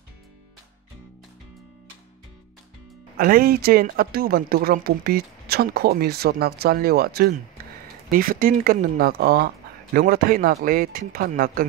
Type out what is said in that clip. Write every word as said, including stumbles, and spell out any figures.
A hleice in atu bantuk ram pumpi chawnh khawhmi zawtnak caan lio ahcun nifatin kan nunnak ah lungretheihnak le thinphannak kan.